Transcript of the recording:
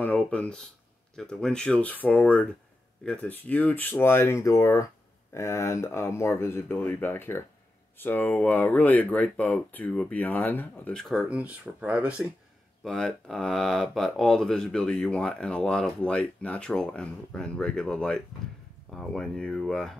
One opens, got the windshields forward, you got this huge sliding door, and more visibility back here. So really a great boat to be on. There's curtains for privacy, but all the visibility you want and a lot of light, natural and regular light when you